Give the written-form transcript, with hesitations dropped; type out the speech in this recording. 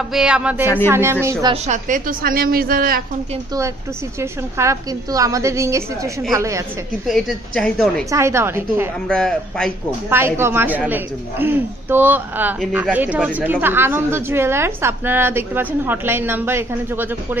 হবে আমাদের সানিয়া মির্জার সাথে। তো সানিয়া মির্জার এখন কিন্তু একটু সিচুয়েশন খারাপ, কিন্তু আমাদের রিং এর সিচুয়েশন ভালোই আছে। কিন্তু এটা চাহিদা অনেক, চাহিদা অনেক, কিন্তু আমরা পাই কম, পাই কম আসলে। তো এটা হচ্ছে কিন্তু আনন্দ জুয়েলার্স, আপনারা দেখতে পাচ্ছেন হটলাইন নাম্বার, এখানে যোগাযোগ করে।